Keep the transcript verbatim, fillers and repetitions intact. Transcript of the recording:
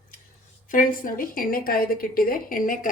Friends ನೋಡಿ, ಎಣ್ಣೆ ಕಾಯೋದಕ್ಕಿಟ್ಟಿದೆ. ಎಣ್ಣೆ.